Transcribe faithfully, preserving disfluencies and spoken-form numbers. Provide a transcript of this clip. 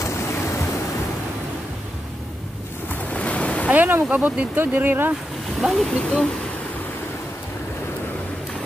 Ayaw na mag-abot dito, diri ra. Balik dito.